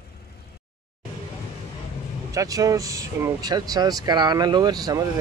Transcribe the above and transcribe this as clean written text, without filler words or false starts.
Muchachos y muchachas, Caravana Lovers, estamos desde